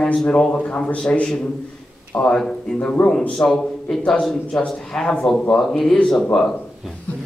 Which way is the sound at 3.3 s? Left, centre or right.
Centre.